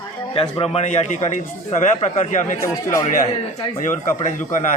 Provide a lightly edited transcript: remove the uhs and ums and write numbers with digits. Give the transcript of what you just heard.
त्याचप्रमाणे या ठिकाणी सगळ्या प्रकारची आम्ही त्या वस्तू लावलेल्या आहेत. म्हणजे कपड्याची दुकानं.